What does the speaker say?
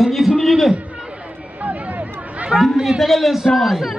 Ñi fu ñu jógee? Ñu tegal leen son waay.